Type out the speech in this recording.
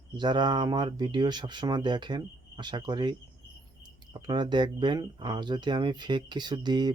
যারা আমার ভিডিও সবসময় দেখেন, আশা করি আপনারা দেখবেন। আর যদি আমি ফেক কিছু দিই।